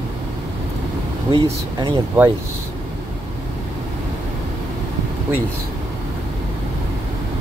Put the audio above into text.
Please, any advice? Please.